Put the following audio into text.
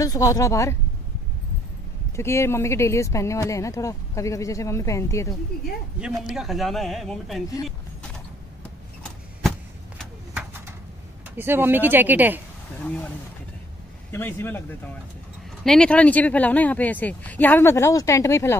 सुखाओ थोड़ा बाहर, क्योंकि ये मम्मी के डेली यूज पहनने वाले हैं ना, थोड़ा कभी कभी जैसे मम्मी पहनती है तो। ये मम्मी का खजाना है, मम्मी पहनती नहीं। इसमें मम्मी की जैकेट है, गर्मी वाली जैकेट है। ये मैं इसी में लग देता हूँ ऐसे। नहीं नहीं, थोड़ा नीचे भी फैलाओ ना, यहाँ पे ऐसे, यहाँ पे मत फैलाओ, उस टेंट में ही फैलाओ।